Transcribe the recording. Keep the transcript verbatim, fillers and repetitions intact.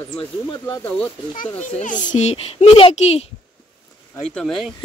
Mas uma do lado da outra, isso está nascendo. Sí. Mire aquí. Aí também?